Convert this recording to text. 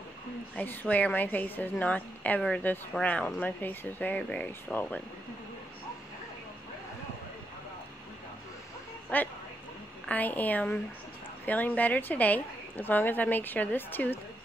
I swear my face is not ever this round. My face is very, very swollen. But I am feeling better today, as long as I make sure this tooth